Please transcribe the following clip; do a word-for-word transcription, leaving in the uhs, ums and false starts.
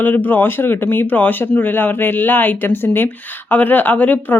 ഒരു ബ്രോഷർ കിട്ടും. ഈ ബ്രോഷറിന്റെ ഉള്ളിൽ അവരുടെ എല്ലാ ഐറ്റംസിന്റെയും അവരുടെ അവർ.